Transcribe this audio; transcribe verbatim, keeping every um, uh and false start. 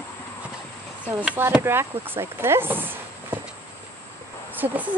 So the slatted rack looks like this. So this is